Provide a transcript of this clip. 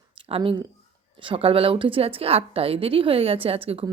আমি সকালবেলা উঠেছি আজকে 8টায়, দেরি হয়ে গেছে আজকে ঘুম।